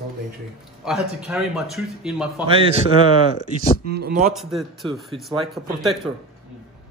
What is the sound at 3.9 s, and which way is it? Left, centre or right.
Speech, right.